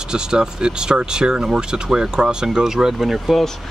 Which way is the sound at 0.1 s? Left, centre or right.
Centre.